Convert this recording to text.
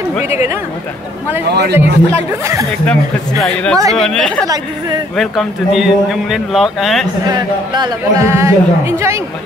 भेटेको होइन, मलाई भेट्दाखेरि कस्तो लाग्दैछ? एकदम खुसी लागिरहेको छ। मलाई कस्तो लाग्दैछ? Welcome to the Nyunglen vlog. ल ल, बाई, इन्जोइङ।